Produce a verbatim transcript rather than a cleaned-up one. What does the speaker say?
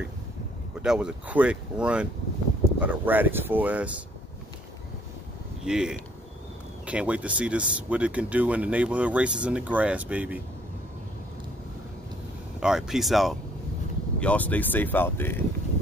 But that was a quick run of the Radix four S. Yeah. Can't wait to see this, what it can do in the neighborhood races in the grass, baby. All right, peace out. Y'all stay safe out there.